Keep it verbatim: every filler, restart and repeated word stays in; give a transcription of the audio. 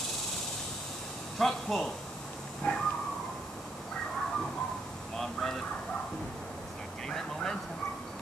Truck pull. Come on, brother. Start getting that momentum.